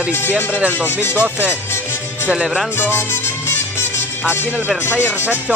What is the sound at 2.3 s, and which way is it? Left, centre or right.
Music, centre.